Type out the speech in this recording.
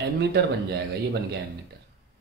Ammeter बन जाएगा, ये बन गया एमीटर।